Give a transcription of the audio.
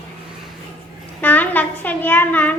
நான் லக்ஷன்யா. நான்.